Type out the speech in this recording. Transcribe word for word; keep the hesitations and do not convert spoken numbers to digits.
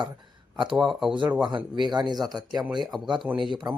अथवा अवजड वाहन वेगाने जातात, त्यामुळे अपघात होण्याचे प्रमाण.